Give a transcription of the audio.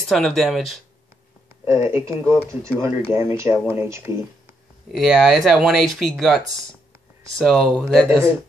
Ton of damage. It can go up to 200 damage at 1 HP. Yeah, it's at 1 HP guts. So that does.